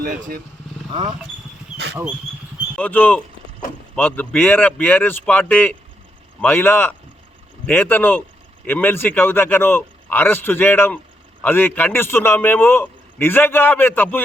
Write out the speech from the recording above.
రోజు మా BRS party మహిళా నేతను ఎమ్మెల్సీ కవితక్కను అరెస్టు చేయడం అది ఖండిస్తున్నాం మేము. నిజంగా ఆమె తప్పు.